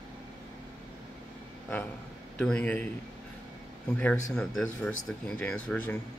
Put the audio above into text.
Doing a comparison of this versus the King James Version.